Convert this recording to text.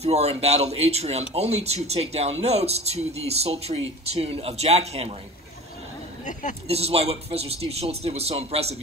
Through our embattled atrium, only to take down notes to the sultry tune of jackhammering. This is why what Professor Steve Shultz did was so impressive.